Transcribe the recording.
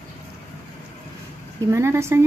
Gimana rasanya?